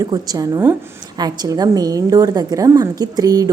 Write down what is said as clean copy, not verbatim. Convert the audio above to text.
వచ్చాను. యాక్చువల్గా main door దగ్గర మనకి 3.